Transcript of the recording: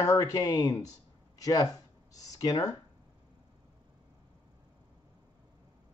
Hurricanes, Jeff Skinner.